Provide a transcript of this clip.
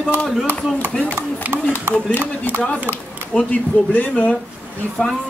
Lösungen finden für die Probleme, die da sind. Und die Probleme, die fangen